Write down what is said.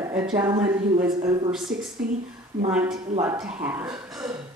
A gentleman who is over 60 might like to have.